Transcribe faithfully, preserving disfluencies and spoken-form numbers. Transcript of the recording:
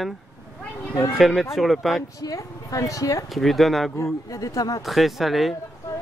Et après elles mettent sur le pain qui lui donne un goût très salé.